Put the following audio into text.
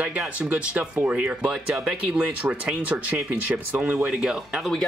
I got some good stuff for her here, but Becky Lynch retains her championship. It's the only way to go. Now that we got